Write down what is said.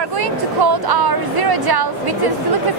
Are going to coat our xerogels within silica.